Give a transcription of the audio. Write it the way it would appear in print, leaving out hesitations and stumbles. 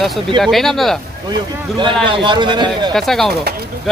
बिका। कई नाम दादा? कसा गाँव रो?